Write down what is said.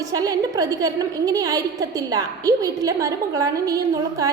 എന്റെ പ്രതികരണം ഇങ്ങനെ ആയിരിക്കത്തില്ല. ഈ വീട്ടിലെ മരുമകളാണ് നീ എന്നുള്ള.